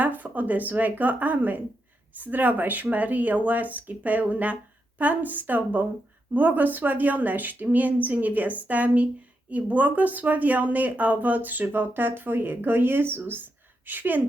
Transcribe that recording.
Ode złego. Amen. Zdrowaś Maryjo, łaski pełna, Pan z Tobą, błogosławionaś Ty między niewiastami i błogosławiony owoc żywota Twojego, Jezus. Święta